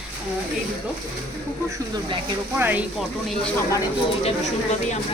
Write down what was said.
এই দুটো খুব খুব সুন্দর ব্ল্যাকের ওপর। আর এই কটন এই সামারে তো এটা ভীষণভাবেই আমরা।